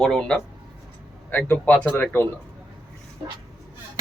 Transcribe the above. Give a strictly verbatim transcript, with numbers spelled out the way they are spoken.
বড় ওড়না, একদম পাঁচ হাজার একটা ওড়না।